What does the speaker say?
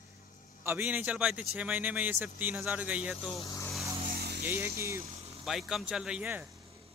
अभी नहीं चल पाई थी, 6 महीने में ये सिर्फ 3000 गई है। तो यही है कि बाइक कम चल रही है।